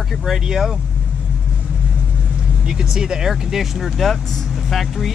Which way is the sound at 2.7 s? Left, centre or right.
Centre.